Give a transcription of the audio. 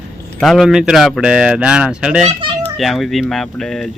ચાલો મિત્રો, આપણે દાણા સડે ત્યાં સુધીમાં આપણે.